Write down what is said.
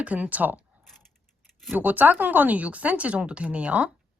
근처. 요거 작은 거는 6cm 정도 되네요.